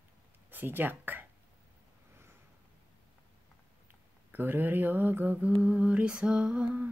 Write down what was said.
시작. 구르려 고구리서.